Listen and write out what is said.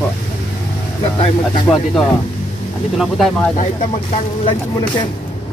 Po. At least po, andito na po tayo mga idol. Kahit na magtang lunch muna, sir.